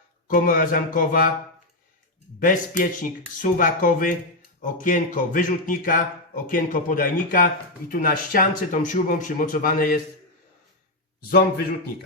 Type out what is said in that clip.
Komora zamkowa, bezpiecznik suwakowy, okienko wyrzutnika, okienko podajnika i tu na ściance tą śrubą przymocowany jest ząb wyrzutnika.